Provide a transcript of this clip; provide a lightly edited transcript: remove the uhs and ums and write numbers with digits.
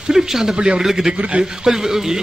Philip சாந்தப்பள்ளி அவர்களுக்கு இதை குறித்து கொஞ்சம்.